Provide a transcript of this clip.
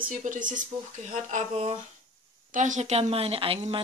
Über dieses Buch gehört, aber da ich ja gern meine eigene Meinung